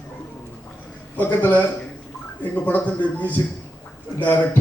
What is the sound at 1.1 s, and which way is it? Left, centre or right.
Speech, left.